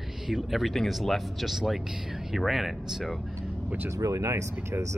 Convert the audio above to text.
Everything is left just like he ran it, so, which is really nice because